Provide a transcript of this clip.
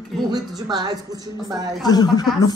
Muito demais, curtindo demais. Não.